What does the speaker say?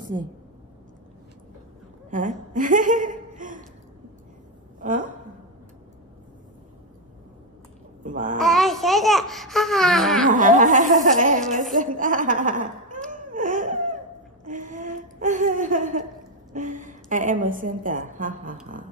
See. Huh? Huh? Wow. I am a Santa. I am a Santa. Ha ha ha.